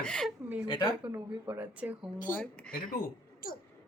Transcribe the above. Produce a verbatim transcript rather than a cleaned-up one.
এটা? মেহুকে এখন অভি পড়াচ্ছে হোমওয়ার্ক। এটা টু।